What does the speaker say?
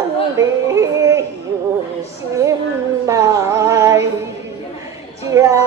你有心来。